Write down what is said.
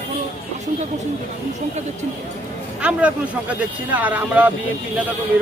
আশঙ্কা করছেন, কোনো সংখ্যা দেখছেন? আমরা কোনো সংখ্যা দেখছি না। আর আমরা বিএনপি নেতাকর্মী।